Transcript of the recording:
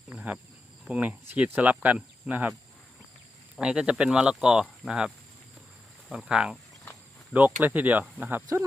นะครับพวกนี้ฉีดสลับกันนะครับ อันนี้ก็จะเป็นมะละกอนะครับ ค่อนข้าง ดกเลยทีเดียวนะครับส่วน